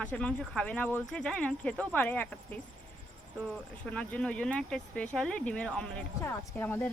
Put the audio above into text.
মাছের মাংস খাবে না বলছে, জানি না, খেতেও পারে এক পিস। তো সোনার জন্য ওই জন্য একটা স্পেশালি ডিমের অমলেট। আজকের আমাদের।